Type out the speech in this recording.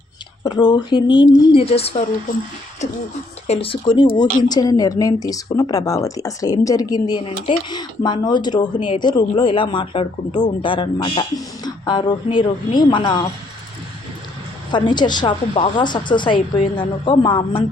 రోహిణి నిజస్వరూపం తెలుసుకుని ఊహించని నిర్ణయం తీసుకున్న ప్రభావతి. అసలు ఏం జరిగింది అని అంటే, మనోజ్ రోహిణి అయితే రూమ్లో ఇలా మాట్లాడుకుంటూ ఉంటారనమాట. రోహిణి, రోహిణి, మన ఫర్నిచర్ షాపు బాగా సక్సెస్ అయిపోయింది అనుకో, మా అమ్మని.